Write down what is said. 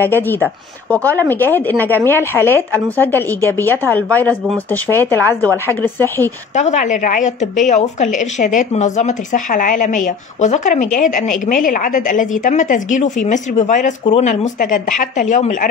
جديدة. وقال مجاهد إن جميع الحالات المسجل إيجابيتها للفيروس بمستشفيات العزل والحجر الصحي تخضع للرعاية الطبية وفقا لإرشادات منظمة الصحة العالمية. وذكر مجاهد أن إجمالي العدد الذي تم تسجيله في مصر بفيروس كورونا المستجد حتى اليوم.